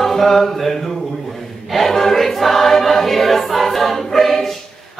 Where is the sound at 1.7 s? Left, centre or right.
Centre.